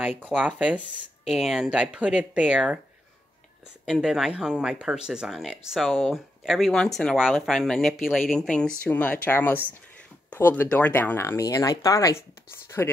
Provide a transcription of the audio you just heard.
My cloffice, and I put it there, and then I hung my purses on it. So every once in a while, if I'm manipulating things too much, I almost pulled the door down on me. And I thought I put